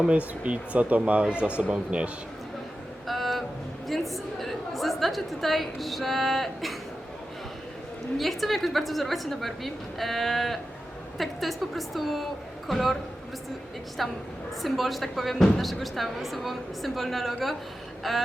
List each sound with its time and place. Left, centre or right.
0.1 s speech: right
3.1 s music: centre
3.8 s a woman's voice: centre
8.2 s speech: centre
14.0 s speech: centre